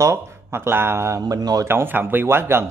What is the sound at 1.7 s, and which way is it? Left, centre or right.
Speech, right.